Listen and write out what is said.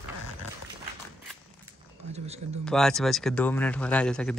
5:02 हो रहा है जैसा कि।